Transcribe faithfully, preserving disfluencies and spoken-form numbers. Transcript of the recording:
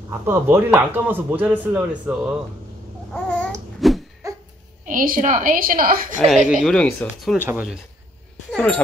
아빠가 머리를 안 감아서 모자를 쓰려고 그랬어. 에이 싫어, 에이 싫어. 아니야, 이거 요령 있어. 손을 잡아줘야 돼. 손을 잡.